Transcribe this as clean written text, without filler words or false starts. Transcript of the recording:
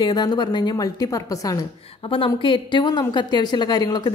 പ്രത്യേകത എന്ന് പറഞ്ഞു കഴിഞ്ഞാൽ മൾട്ടി പർപ്പസാണ്. അപ്പോൾ നമുക്ക് ഏറ്റവും അത്യാവശ്യമുള്ള കാര്യങ്ങളൊക്കെ.